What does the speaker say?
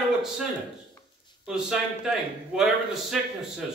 What sin is. Well, the same thing. Whatever the sickness is.